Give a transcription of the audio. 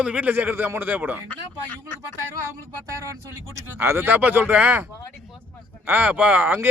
வந்து வீட்டில் சேர்க்கறதுக்கு அமௌண்ட் தேவைப்படும். என்னப்பா இவங்களுக்கு 10,000 ரூபா அவங்களுக்கு 10,000 ரூபான்னு சொல்லி கூட்டிட்டு வந்து அதை தாப்பா சொல்கிறேன். இப்போ அங்கே.